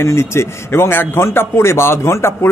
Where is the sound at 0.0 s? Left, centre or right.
Left.